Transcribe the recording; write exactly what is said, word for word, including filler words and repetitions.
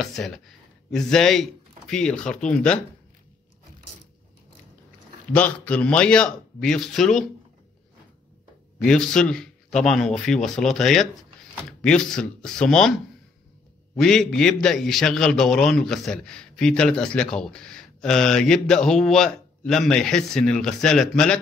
الغسالة. إزاي؟ في الخرطوم ده ضغط المية بيفصله، بيفصل طبعا هو فيه وصلات اهيت، بيفصل الصمام وبيبدأ يشغل دوران الغسالة. في ثلاث اسلاك اهوت. آه يبدأ هو لما يحس ان الغسالة اتملت.